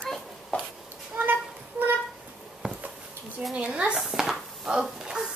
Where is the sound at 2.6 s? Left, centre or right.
Centre.